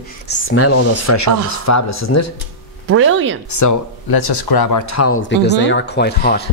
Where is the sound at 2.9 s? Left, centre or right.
Right.